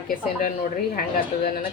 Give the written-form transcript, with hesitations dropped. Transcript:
ಕೆಸಂದ್ರ ನೋಡ್ರಿ ಹೆಂಗೆ ಆಗ್ತದ ನನಗೆ.